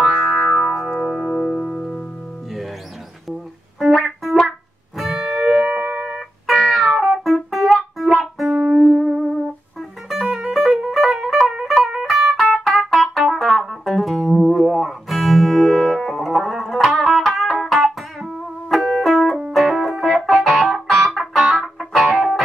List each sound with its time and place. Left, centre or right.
0.0 s music: centre
3.9 s music: centre
4.9 s music: centre
5.9 s music: centre
8.9 s music: centre